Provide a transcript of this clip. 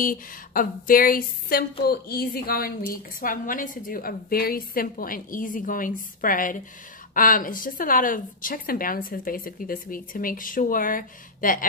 A very simple, easygoing week. So I wanted to do a very simple and easygoing spread. It's just a lot of checks and balances basically this week to make sure that